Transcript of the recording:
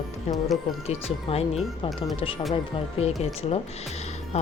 ওরকম কিছু হয়নি। প্রথমে তো সবাই ভয় পেয়ে গেছিলো।